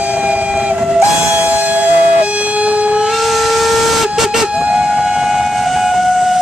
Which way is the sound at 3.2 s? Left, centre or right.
Centre.